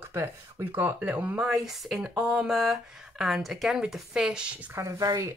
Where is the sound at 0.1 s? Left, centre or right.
Right.